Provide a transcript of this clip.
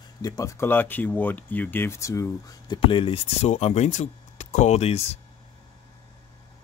the particular keyword you gave to the playlist. So I'm going to call this.